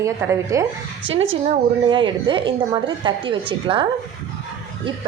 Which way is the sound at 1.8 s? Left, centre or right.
Right.